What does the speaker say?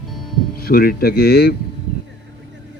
শরীরটাকে।